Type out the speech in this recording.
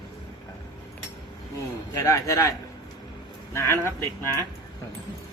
ใช้ได้ใช้ได้ หนานะครับเหล็กหนา